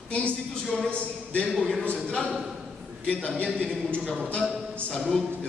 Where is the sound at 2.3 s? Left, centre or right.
Centre.